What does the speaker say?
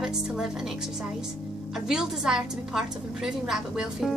To live and exercise, a real desire to be part of improving rabbit welfare.